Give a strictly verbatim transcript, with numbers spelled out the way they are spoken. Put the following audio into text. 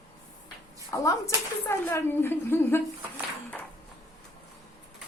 Allah'ım çok güzeller, minnak minnak.